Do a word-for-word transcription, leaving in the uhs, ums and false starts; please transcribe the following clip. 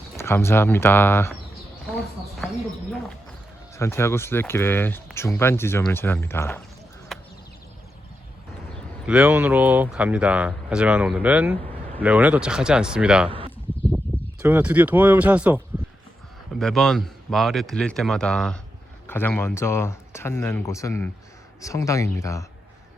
감사합니다. 산티아고 순례길의 중반 지점을 지납니다. 레온으로 갑니다. 하지만 오늘은 레온에 도착하지 않습니다. 재훈아, 드디어 도마뱀을 찾았어. 매번 마을에 들릴 때마다 가장 먼저 찾는 곳은 성당입니다.